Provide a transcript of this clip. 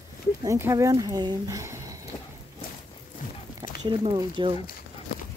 Then carry on home. Catch you the mojo.